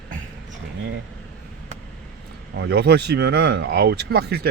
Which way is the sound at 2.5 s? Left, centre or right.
Right.